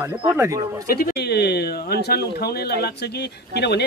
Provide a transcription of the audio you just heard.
कोर्टलाई दिनुपर्छ। यति अनसन उठाउनेलाई लाग्छ कि किनभने।